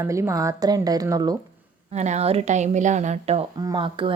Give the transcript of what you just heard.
മാത്രമേ ഉണ്ടായിരുന്നുള്ളൂ. അങ്ങനെ ആ ഒരു ടൈമിലാണ് കേട്ടോ ഉമ്മാക്ക്.